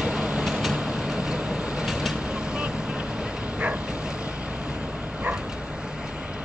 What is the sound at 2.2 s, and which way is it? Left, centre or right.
Vehicle, centre.